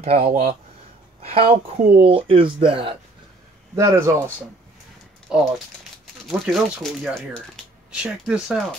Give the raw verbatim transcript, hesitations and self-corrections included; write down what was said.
Impala. How cool is that? That is awesome. Oh, look at else what we got here. Check this out.